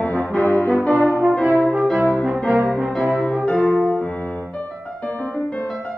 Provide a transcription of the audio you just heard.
(no speech)